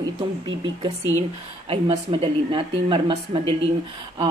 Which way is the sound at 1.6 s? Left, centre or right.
Right.